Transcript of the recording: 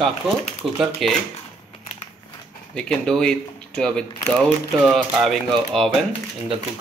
Choco cooker cake. We can do it without having an oven in the cooker.